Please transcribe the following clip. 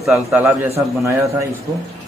तालाब जैसा बनाया था इसको।